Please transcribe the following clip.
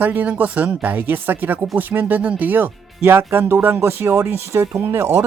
달리는 것은 날개싹이라고 보시면 되는데요. 약간 노란 것이 어린 시절 동네 어른